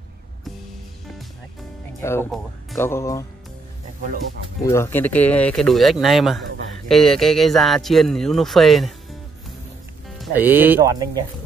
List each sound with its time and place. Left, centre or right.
2.0 s speech: centre
4.6 s speech: centre